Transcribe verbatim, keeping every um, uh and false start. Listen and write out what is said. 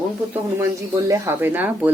পবনপুত্র হনুমানজি বললে হবে না।